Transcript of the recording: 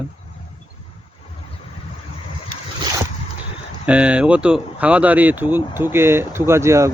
예, 이것도 방아다리 두 가지하고.